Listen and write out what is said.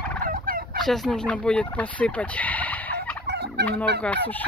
Сейчас нужно будет посыпать, немного осушить.